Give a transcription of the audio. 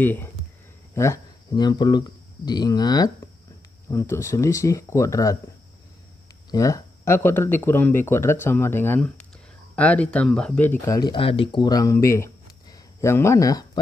Ya, ini yang perlu diingat untuk selisih kuadrat. Ya, A kuadrat dikurang B kuadrat sama dengan A ditambah B dikali A dikurang B. Yang mana